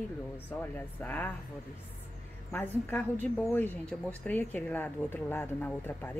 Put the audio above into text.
Maravilhoso, olha as árvores. Mais um carro de boi, gente. Eu mostrei aquele lá do outro lado, na outra parede.